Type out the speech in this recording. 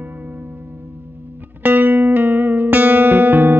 (no speech)